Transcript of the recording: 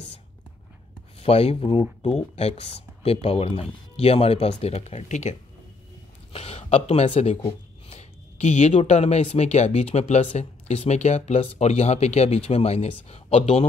5√2x पे पावर 9, ये हमारे पास दे रखा है, ठीक है। अब तुम ऐसे देखो कि ये जो टर्म है इसमें क्या है, बीच में प्लस है, इसमें क्या है प्लस, और यहाँ पे क्या है बीच में माइनस, और दोनों।